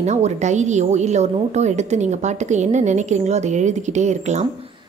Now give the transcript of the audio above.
ஒரு டைரியோ இல்லை ஒரு நோட்டோ எடுத்து நீங்கள் பாட்டுக்கு என்ன நினைக்கிறீங்களோ அதை எழுதிக்கிட்டே இருக்கலாம்.